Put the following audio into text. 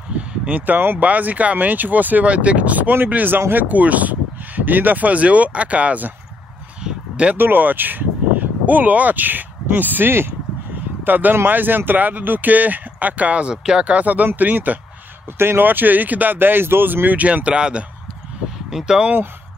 Então, basicamente, você vai ter que disponibilizar um recurso e ainda fazer a casa dentro do lote. O lote em si tá dando mais entrada do que a casa, porque a casa tá dando 30. Tem lote aí que dá 10, 12 mil de entrada. Então,